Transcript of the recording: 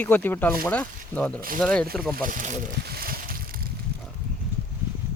கொத்தி விட்டாலும் கூட இந்த வந்துடும். இதெல்லாம் எடுத்துருக்கோம் பாருங்கள். நம்ம.